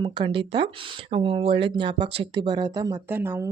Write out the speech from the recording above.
ಖಂಡಿತ ಒಳ್ಳೆ ಜ್ಞಾಪಕ ಶಕ್ತಿ ಬರುತ್ತೆ. ಮತ್ತು ನಾವು.